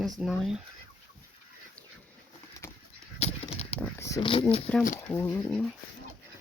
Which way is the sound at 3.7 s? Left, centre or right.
Centre.